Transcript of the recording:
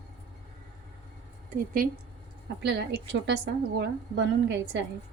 तर इथे आपल्याला एक छोटासा गोळा बनवून घ्यायचा आहे.